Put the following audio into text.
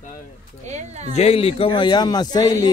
Jaylee, ¿cómo se llama? Seili.